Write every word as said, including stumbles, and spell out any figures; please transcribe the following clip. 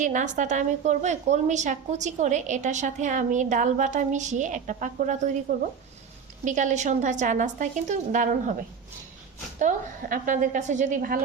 নাস্তাটা আমি করব কলমি শাক কুচি করে এটার সাথে আমি ডাল বাটা মিশিয়ে একটা পাকোড়া তৈরি করব। বিকালে সন্ধ্যা চা নাস্তা কিন্তু দারুণ হবে। তো আপনাদের কাছে যদি ভালো।